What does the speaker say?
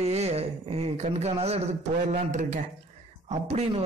கண்காணாத இடத்துக்கு போயிடலான்ட்டு இருக்கேன் அப்படின்னு.